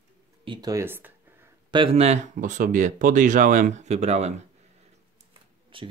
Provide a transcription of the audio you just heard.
I to jest pewne, bo sobie podejrzałem, wybrałem.